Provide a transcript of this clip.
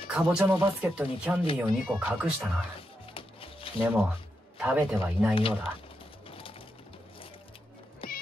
かぼちゃのバスケットにキャンディーを2個隠したな。でも食べてはいないようだ。